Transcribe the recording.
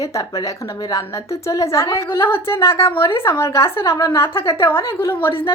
তারপরে এখন আমি রান্নাতে চলে যাবো। এগুলো হচ্ছে নাগা মরিচ, আমার গাছের আমরা না থাকাতে অনেকগুলো মরিচ।